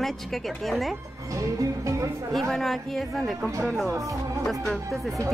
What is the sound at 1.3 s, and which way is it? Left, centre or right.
Music, right.